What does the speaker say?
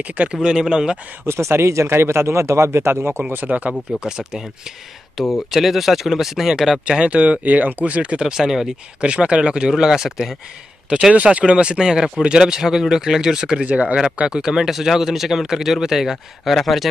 एक एक करके वीडियो नहीं बनाऊंगा, उसमें सारी जानकारी बता दूंगा, दवा भी बता दूंगा कौन कौन सा दवा का आप उपयोग कर सकते हैं। तो चलिए दोस्तों आज के वीडियो बस इतना ही। अगर आप चाहें तो ये अंकुर सीड की तरफ से आने वाली करिश्मा करेला को जरूर लगा सकते हैं। तो चलिए दोस्तों आज के वीडियो में बस इतना ही। अगर आपको वीडियो जरा भी अच्छा लगा तो वीडियो को लाइक जरूर से कर दीजिएगा। अगर आपका कोई कमेंट है, सुझाव हो तो नीचे कमेंट करके जरूर बताइएगा। अगर आप हमारे चैनल।